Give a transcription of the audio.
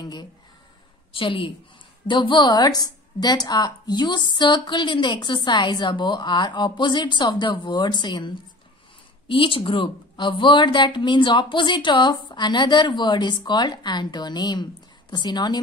चलिए, the words that are you circled in the exercise above are opposites of the words in each group. A word that means opposite of another word is called antonym. तो synonym.